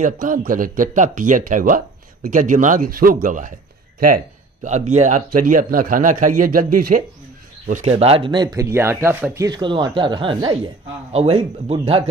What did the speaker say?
अब काम करे, कितना पियत है वह, क्या दिमाग सूख गवा है। खैर, तो अब ये आप चलिए अपना खाना खाइए जल्दी से। उसके बाद में फिर ये आटा 25 किलो आटा रहा ना ये, हाँ। और वही बुढ़ा।